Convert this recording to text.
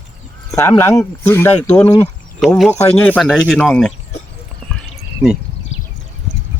สามหลังเพิ่งได้ตัวหนึ่ง ตัวบ่ค่อยใหญ่ปานใดพี่น้องนี่ นี่